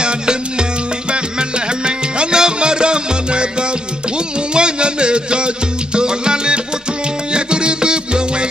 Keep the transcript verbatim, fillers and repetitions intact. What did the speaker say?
Adị mma. A na-amara ama n'ebe ahụ, ụmụ nwaanyị na-eto aja uto. Ibiribe igwe nwa.